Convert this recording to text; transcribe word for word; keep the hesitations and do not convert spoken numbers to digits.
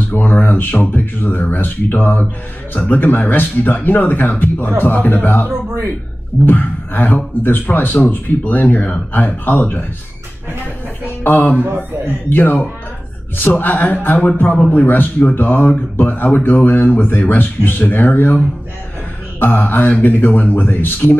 Going around and showing pictures of their rescue dog. It's like, look at my rescue dog. You know the kind of people I'm talking about. I hope there's probably some of those people in here, and I, I apologize. Um, you know, so I, I would probably rescue a dog, but I would go in with a rescue scenario. Uh, I am gonna go in with a ski